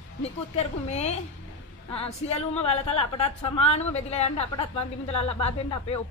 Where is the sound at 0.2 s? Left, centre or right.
Centre.